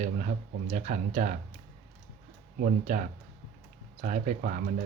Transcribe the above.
ดิมนะครับ ผมจะขันจาก วนจาก ซ้ายไปขวาเหมือนเดิม